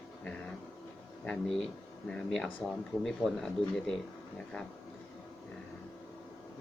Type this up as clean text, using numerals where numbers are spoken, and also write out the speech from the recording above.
นะ ด้านนี้นะมีอักษรภูมิพลอดุลยเดชนะครับ